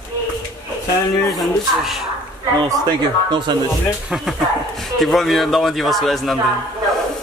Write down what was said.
Sandwich. No, thank you. No sandwich. Die wollen mir dauernd hier was zu essen andrehen.